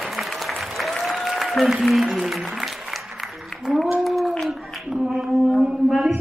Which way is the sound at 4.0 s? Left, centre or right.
Centre.